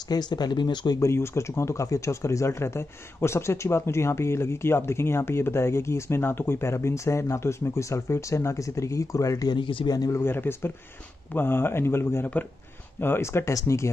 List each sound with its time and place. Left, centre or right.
0.1 s speech: left
0.9 s speech: left
9.5 s speech: left
9.9 s a man's voice: left
10.2 s speech: left